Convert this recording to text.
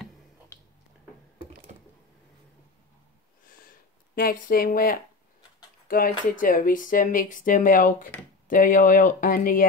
Next thing we're going to do is to mix the milk, the oil and the